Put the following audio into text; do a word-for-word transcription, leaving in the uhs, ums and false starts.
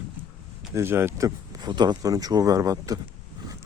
Rica ettim. Fotoğrafların çoğu berbattı.